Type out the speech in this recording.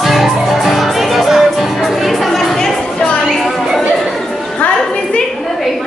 She is our guest Joyce. Her visit.